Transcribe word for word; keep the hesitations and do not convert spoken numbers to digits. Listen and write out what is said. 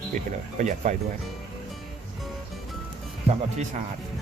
ปิดไปเลย ประหยัดไฟด้วย สำหรับที่ชาร์จ